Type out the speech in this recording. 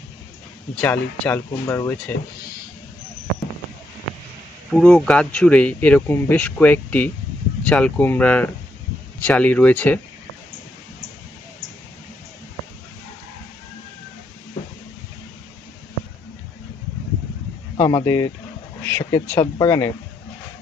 জালি চাল কুমড়া রয়েছে। পুরো গাছ জুড়েই এরকম বেশ কয়েকটি চাল কুমড়ার জালি রয়েছে। আমাদের শখের ছাদ বাগানে।